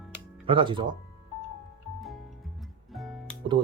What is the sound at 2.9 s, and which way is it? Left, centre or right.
Music, centre.